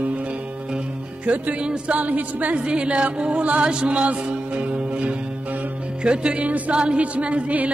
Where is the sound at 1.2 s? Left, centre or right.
Right.